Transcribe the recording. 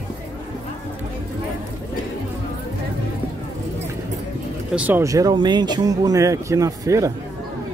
Pessoal, geralmente um boné aqui na feira